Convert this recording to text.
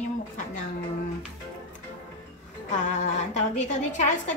Yung mukha ng ang tawag dito ni Charles.